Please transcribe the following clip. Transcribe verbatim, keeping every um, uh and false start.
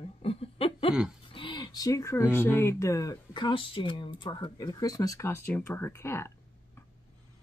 Hmm. She crocheted mm-hmm. the costume for her, the Christmas costume for her cat.